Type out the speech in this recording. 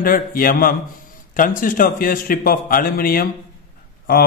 mm consist of a strip of aluminum.